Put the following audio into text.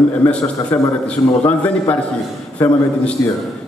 Μέσα στα θέματα της Συνόδου, αν δεν υπάρχει θέμα με την νηστεία.